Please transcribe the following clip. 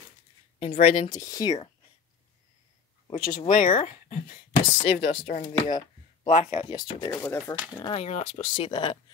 And right into here, which is where this saved us during the blackout yesterday or whatever. Ah, you're not supposed to see that.